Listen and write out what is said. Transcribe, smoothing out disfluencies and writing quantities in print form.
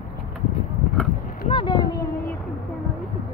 I'm not gonna be in the YouTube channel. You can do.